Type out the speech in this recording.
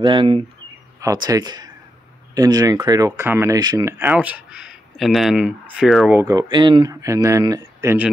Then I'll take engine and cradle combination out, and then Fiero will go in, and then engine